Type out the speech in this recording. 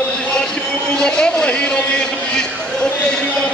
Hier op de eerste positie. Op deze.